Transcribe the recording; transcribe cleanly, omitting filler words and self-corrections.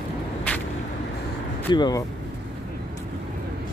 কি ব্যাপার?